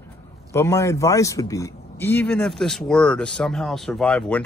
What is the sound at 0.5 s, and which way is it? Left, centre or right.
Speech, centre.